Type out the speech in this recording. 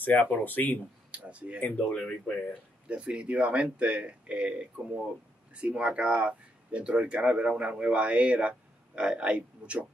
Se aproxima. Así es. En WIPR. Definitivamente, como decimos acá dentro del canal, ¿verdad? Una nueva era. Hay muchos